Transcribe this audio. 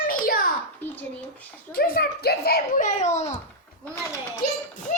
Ya. İyice yapıştır. Kürşat getir buraya onu. Bu nereye? Getir.